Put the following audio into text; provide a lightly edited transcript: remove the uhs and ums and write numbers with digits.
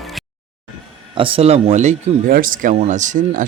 আসসালামু আলাইকুম ভিউয়ার্স, কেমন আছেন?